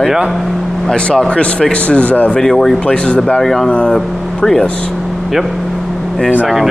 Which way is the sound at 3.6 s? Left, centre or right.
Left.